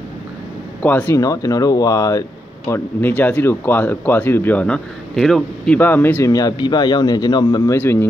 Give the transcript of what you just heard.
ကွာစီနော်ကျွန်တော်တို့ဟိုနေကြာစီတို့ကွာစီတို့ပြောရနော်။တကယ်လို့ပြည်ပမိတ်ဆွေများပြည်ပရောက်နေကျွန်တော်မိတ်ဆွေညီ